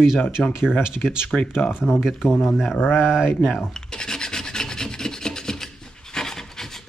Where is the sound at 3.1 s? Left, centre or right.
Centre.